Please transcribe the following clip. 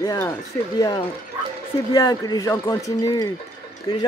Bien, c'est bien. C'est bien que les gens continuent, que les gens